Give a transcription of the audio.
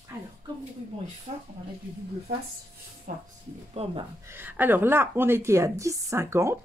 Alors, comme mon ruban est fin, on va mettre du double face fin, ce n'est pas mal. Alors là, on était à 10,50.